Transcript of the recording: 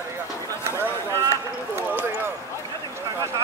我哋啊。